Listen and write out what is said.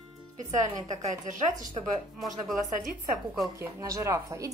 Специальная такая держатель, чтобы можно было садиться куколке на жирафа и